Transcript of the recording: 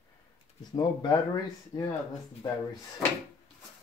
There's no batteries. Yeah, that's the batteries.